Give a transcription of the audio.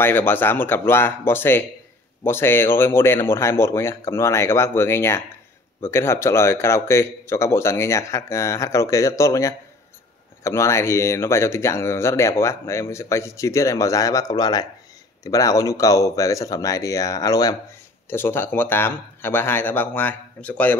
Quay về báo giá một cặp loa Bose. Bose có cái model là 121 của anh nhá. Cặp loa này các bác vừa nghe nhạc vừa kết hợp trợ lời karaoke cho các bộ dàn nghe nhạc hát karaoke rất tốt luôn nhá. Cặp loa này thì nó về trong tình trạng rất đẹp của bác. Đấy, em sẽ quay chi tiết em báo giá cho bác cặp loa này. Thì bác nào có nhu cầu về cái sản phẩm này thì alo em theo số điện thoại 038 232 8302, em sẽ quay.